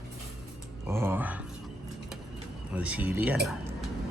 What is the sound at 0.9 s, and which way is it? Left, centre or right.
Speech, centre.